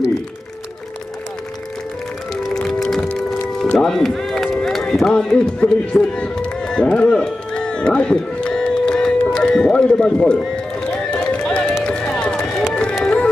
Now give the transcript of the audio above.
Dann, die Bahn ist gerichtet, der Herr reitet. Freude beim Volk.